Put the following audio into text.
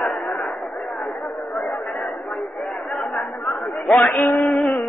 وإن.